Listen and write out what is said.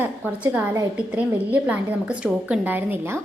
കുറച്ച് കാലമായിട്ട് ഇത്രയും വലിയ പ്ലാന്റ് നമുക്ക് സ്റ്റോക്ക് ഉണ്ടായിരുന്നില്ല.